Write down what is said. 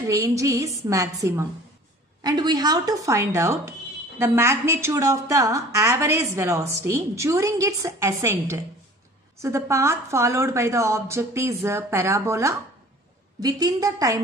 Range is maximum. And we have to find out the magnitude of the average velocity during its ascent. So the path followed by the object is a parabola. Within the time